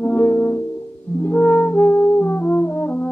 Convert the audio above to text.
(no speech)